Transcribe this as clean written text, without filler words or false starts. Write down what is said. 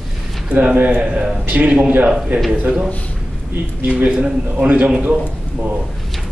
그 다음에 비밀 공작에 대해서도 미국에서는 어느 정도 뭐.